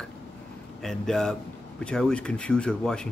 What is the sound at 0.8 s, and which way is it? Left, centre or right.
Speech, centre.